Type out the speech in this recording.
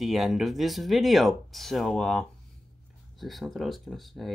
The end of this video. So, is there something I was gonna say?